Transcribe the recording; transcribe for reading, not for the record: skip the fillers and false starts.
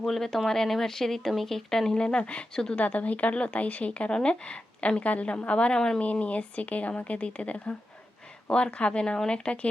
বলবে তোমার অ্যানিভার্সারি, তুমি কেকটা নিলে না, শুধু দাদাভাই কাটলো, তাই সেই কারণে আমি কাটলাম। আবার আমার মেয়ে নিয়ে এসছে কেক আমাকে দিতে, দেখো ও আর খাবে না, অনেকটা খেয়ে।